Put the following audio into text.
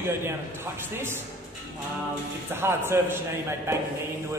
Go down and touch this. If it's a hard surface, you know, you may bang your knee into it.